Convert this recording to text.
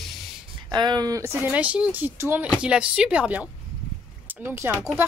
C'est des machines qui tournent et qui lavent super bien. Donc il y a un compartiment.